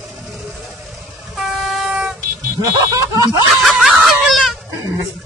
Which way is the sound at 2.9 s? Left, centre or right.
Right.